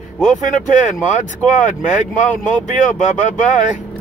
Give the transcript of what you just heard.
Wolf in a Pen, Mod Squad, Mag Mount Mobile, bye bye bye.